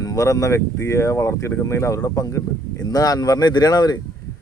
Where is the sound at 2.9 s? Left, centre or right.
Left.